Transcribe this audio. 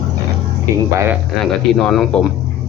ทิ้งไปแล้วนั่นก็ที่นอนของผม